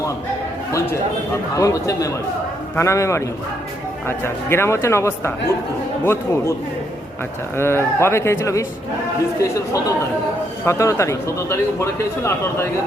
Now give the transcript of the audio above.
1 পঞ্চায়েত, আর থানা হচ্ছে মেমারি। থানা মেমারি। আচ্ছা, গ্রাম হচ্ছে নবস্থা। বোধপুর। বোধপুর। বোধপুর। আচ্ছা, কবে খেয়েছিল বিষ? বিষ খেয়েছিল 17 তারিখে। 17 তারিখ। 17 তারিখে ভোরে খেয়েছিল, 18 তারিখে।